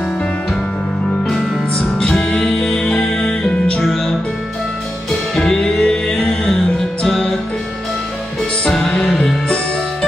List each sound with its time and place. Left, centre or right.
2.0 s music: centre
3.8 s music: centre
5.3 s music: centre
7.1 s music: centre
8.6 s music: centre